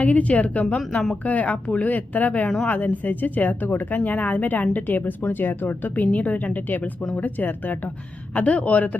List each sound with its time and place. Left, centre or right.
0.0 s speech: left